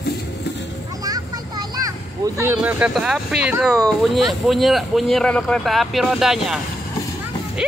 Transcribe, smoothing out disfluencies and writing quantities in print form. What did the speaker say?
Bunyi rel kereta api itu, bunyi rel kereta api rodanya.